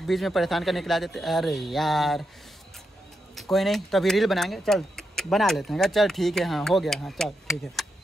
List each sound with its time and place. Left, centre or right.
0.0 s speech: centre
3.3 s speech: centre